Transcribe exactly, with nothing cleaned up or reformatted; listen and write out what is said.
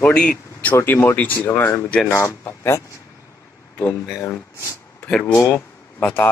थोड़ी छोटी मोटी चीज़ों का मुझे नाम पता है, तो मैं फिर वो बता।